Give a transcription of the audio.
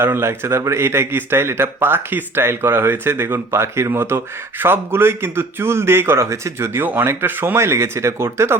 দারুণ লাগছে। তারপরে এটা কি স্টাইল, এটা পাখি স্টাইল করা হয়েছে। দেখুন পাখির মতো সবগুলোই কিন্তু চুল দিয়েই করা হয়েছে, যদিও অনেকটা সময় লেগেছে এটা করতে। তবে।